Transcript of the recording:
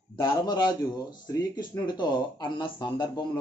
ధర్మరాజు శ్రీకృష్ణుడితో అన్న సందర్భంలో.